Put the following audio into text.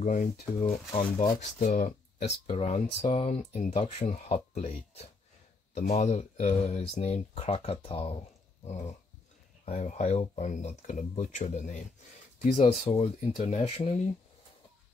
Going to unbox the Esperanza induction hot plate. The model is named Krakatau. I hope I'm not gonna butcher the name. These are sold internationally.